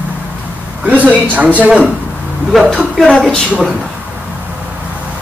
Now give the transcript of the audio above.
그래서 이 장생은 우리가 특별하게 취급을 한다.